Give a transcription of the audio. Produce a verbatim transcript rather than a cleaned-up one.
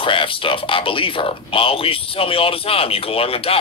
Craft stuff. I believe her. My uncle used to tell me all the time, you can learn to dot.